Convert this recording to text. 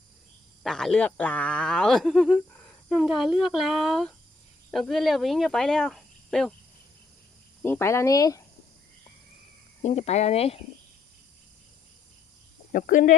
ตาเลือกแล้ว น้ำตาเลือกแล้ว เราขึ้นเร็วไปยิ่งจะไปแล้วเร็ว ยิ่งไปแล้วนี่ ยิ่งจะไปแล้วนี่ เดี๋ยวขึ้นเร็ว